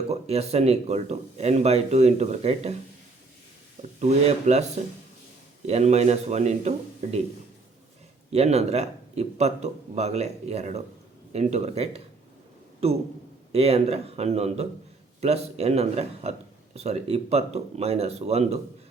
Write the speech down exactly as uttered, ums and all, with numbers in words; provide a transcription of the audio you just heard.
S N equal to N by two into bracket two A plus N minus one into D. N ಅಂದ್ರೆ ಇಪ್ಪತ್ತು ಬಾಗಲೆ ಎರಡು into bracket to A ಅಂದರೆ ಹನ್ನೊಂದು plus N ಅಂದರೆ ಹತ್ತು, ಸಾರಿ, ಇಪ್ಪತ್ತು ಮೈನಸ್ ಒಂದು.